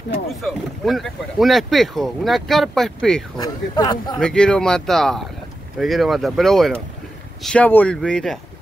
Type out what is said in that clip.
Un espejo, una carpa espejo. Me quiero matar, me quiero matar. Pero bueno, ya volverá.